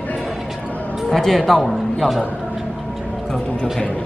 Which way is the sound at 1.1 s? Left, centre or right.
Centre.